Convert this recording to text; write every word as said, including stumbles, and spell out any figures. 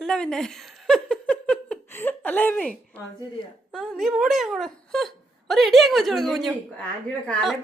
അല്ല പിന്നെ, അല്ലേ അമ്മേ? അത് ശരിയാ. ആ, നീ പോടി അങ്ങോട്ട്. ഒരു ഇടി അങ്ങ് വെച്ചു കൊടുക്കും കുഞ്ഞു. ആന്റിയുടെ കാലെ.